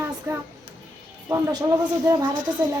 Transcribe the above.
আজকে 15-16 বছর ধরে ভারতে চলে।